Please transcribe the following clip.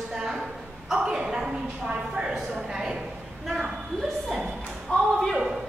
Understand? Okay, let me try first, okay? Now, listen, all of you.